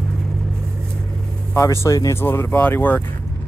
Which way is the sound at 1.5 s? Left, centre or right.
Left.